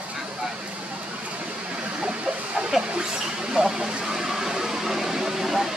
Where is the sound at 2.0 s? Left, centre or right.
Right.